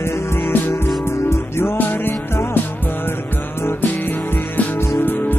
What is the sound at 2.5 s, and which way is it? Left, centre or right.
Music, left.